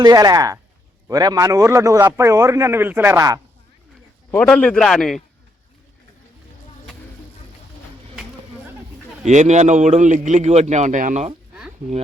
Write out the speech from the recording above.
తీయాలే. ఒరే మన ఊర్లో నువ్వు తప్ప ఎవరు నన్ను పిలిచలేరా, ఫోటోలు దిద్దురా అని. ఏంది నువ్వు ఉడుము లిగ్గి లిగ్గి కొట్టినావంటే అన్న.